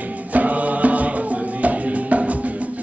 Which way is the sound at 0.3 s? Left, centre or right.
Right.